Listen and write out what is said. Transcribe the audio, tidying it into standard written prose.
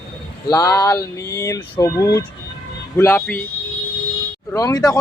লাল, নীল, সবুজ, গোলাপি। রং ইটা।